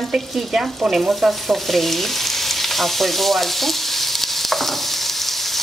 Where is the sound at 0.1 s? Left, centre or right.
Centre.